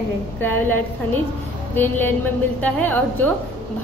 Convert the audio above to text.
है। क्रायोलाइट खनिज ग्रीनलैंड में मिलता है और जो